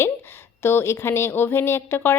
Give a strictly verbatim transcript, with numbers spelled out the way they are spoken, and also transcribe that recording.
তো এখানে ওভেনে একটা কড়াই।